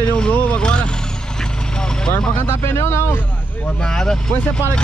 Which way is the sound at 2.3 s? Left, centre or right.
Left.